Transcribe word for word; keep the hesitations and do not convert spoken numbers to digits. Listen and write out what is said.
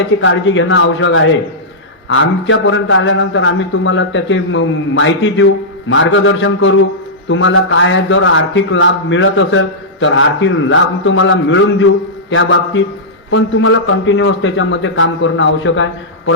याची काळजी घेणं आवश्यक आहे. आमच्यापर्यंत आल्यानंतर आम्ही तुम्हाला त्याची म- माहिती देऊ, मार्गदर्शन करू. तुम्हाला काय आहे, जर आर्थिक लाभ मिळत असेल तर आर्थिक लाभ तुम्हाला मिळवून देऊ त्या बाबतीत, पण तुम्हाला कंटिन्युअस त्याच्यामध्ये काम करणं आवश्यक आहे.